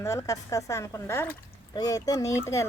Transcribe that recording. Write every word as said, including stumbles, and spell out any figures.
అందువల్ల కసకస అనకుండా రొయ్య అయితే నీట్గా.